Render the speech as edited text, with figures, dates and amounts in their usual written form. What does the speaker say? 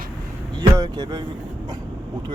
2열 개별 오토.